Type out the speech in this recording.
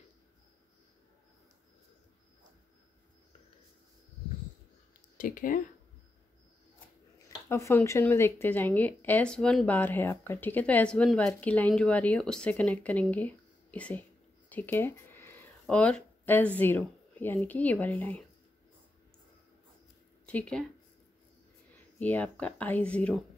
ठीक है। अब फंक्शन में देखते जाएंगे। S1 बार है आपका, ठीक है, तो S1 बार की लाइन जो आ रही है उससे कनेक्ट करेंगे इसे, ठीक है, और S0 यानी कि ये वाली लाइन, ठीक है, ये आपका I0।